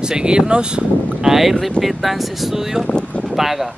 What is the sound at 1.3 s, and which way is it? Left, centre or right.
Speech, centre.